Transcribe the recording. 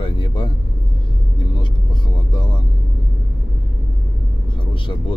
Небо. Немножко похолодало. Хорошая.